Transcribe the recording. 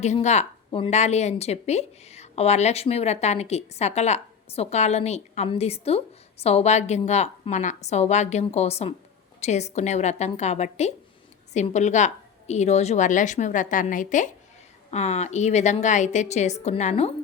ఉండాలి అని చెప్పి వరలక్ష్మి వ్రతానికి సకల సుఖాలని అందిస్తూ సౌభాగ్యంగా మన సౌభాగ్యం కోసం చేసుకునే వ్రతం కాబట్టి సింపుల్గా ఈరోజు వరలక్ష్మి వ్రతాన్ని అయితే ఈ విధంగా అయితే చేసుకున్నాను.